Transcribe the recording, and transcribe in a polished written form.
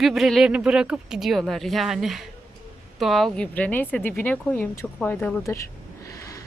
Gübrelerini bırakıp gidiyorlar yani. Doğal gübre. Neyse dibine koyayım, çok faydalıdır.